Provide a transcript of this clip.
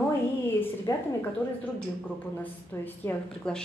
Но и с ребятами, которые из других групп у нас. То есть я их приглашаю.